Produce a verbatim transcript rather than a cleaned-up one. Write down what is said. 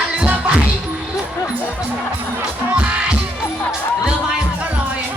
เรือใบ เรือใบมันก็ลอย